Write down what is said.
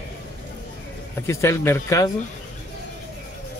Aquí está el mercado.